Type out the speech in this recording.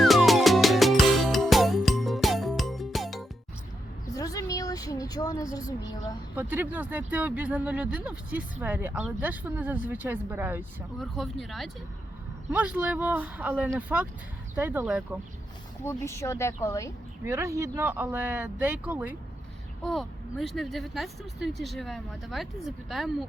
Зрозуміло, що нічого не зрозуміло. Потрібно знайти обізнану людину в цій сфері, але де ж вони зазвичай збираються? У Верховній Раді? Можливо, але не факт, та й далеко. В клубі що, де, коли? Вірогідно, але де й коли? О, ми ж не в 19 столітті живемо. Давайте запитаємо.